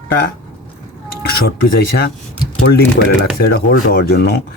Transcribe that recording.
একটা short piece আইসা holding কয়েলে লাগছে, এটা হোল্ড হওয়ার জন্য।